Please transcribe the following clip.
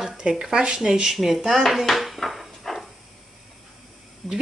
Kwaśnej śmietany.